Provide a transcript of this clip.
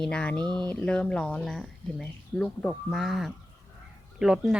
นานี่เริ่มร้อนแล้วเห็นไหมลูกดกมาก รดน้